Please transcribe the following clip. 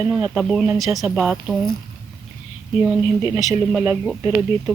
Ano, natabunan siya sa batong. Yun, hindi na siya lumalago. Pero dito.